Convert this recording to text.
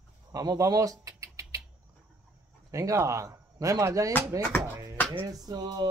Vamos, vamos. Venga, no hay más ya, ¿eh? Venga, eso.